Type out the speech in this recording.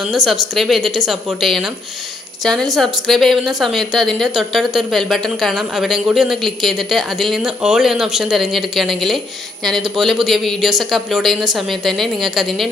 ഒന്ന് സബ്സ്ക്രൈബ് ചെയ്തിട്ട് സപ്പോർട്ട് ചെയ്യണം. ചാനൽ സബ്സ്ക്രൈബ് ചെയ്യുന്ന സമയത്ത് അതിന്റെ തൊട്ടടുത്തൊരു ബെൽ ബട്ടൺ കാണാം. അവിടെയും കൂടി ഒന്ന് ക്ലിക്ക് ചെയ്തിട്ട് അതിൽ നിന്ന് ഓൾ എന്ന ഓപ്ഷൻ തിരഞ്ഞെടുക്കുകയാണെങ്കിൽ ഞാനിതുപോലെ പുതിയ വീഡിയോസൊക്കെ അപ്ലോഡ് ചെയ്യുന്ന സമയത്ത് തന്നെ നിങ്ങൾക്കതിന്റെ